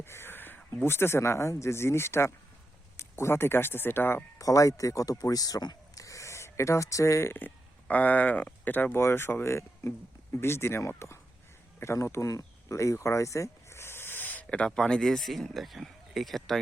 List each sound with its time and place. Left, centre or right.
0.0 s speech: left
4.4 s speech: left
11.8 s a sound: left
14.8 s speech: centre